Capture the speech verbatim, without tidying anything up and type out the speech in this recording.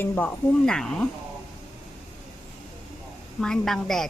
เป็นเบาะหุ้มหนัง ม่านบังแดด